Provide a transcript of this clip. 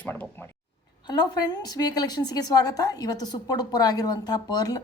ಮಾಡಿ ಬುಕ್ ಮಾಡಿ. Hello friends, VA ಕಲೆಕ್ಷನ್ಸ್ಗೆ ಸ್ವಾಗತ. ಇವತ್ತು ಸೂಪರ್ ಡೂಪರ್ ಆಗಿರುವಂಥ ಪರ್ಲ್.